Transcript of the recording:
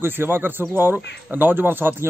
की सेवा कर सकूँ और नौजवान साथियों।